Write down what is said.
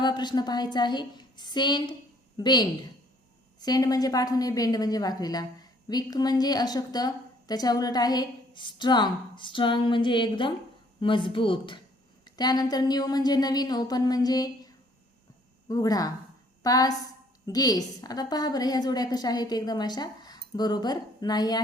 प्रश्न पाहायचा आहे. Send, bend. Send म्हणजे पाठवणे, बेंड म्हणजे वाकलेला. वीक म्हणजे अशक्त, त्याच्या उलट आहे स्ट्रॉंग. स्ट्रॉंग म्हणजे एकदम मजबूत. त्यानंतर न्यू म्हणजे नवीन, ओपन म्हणजे उघडा. Pass, guess. आता पहा बरं, ह्या जोड्या कशा आहेत? एकदम अशा बरोबर नाही.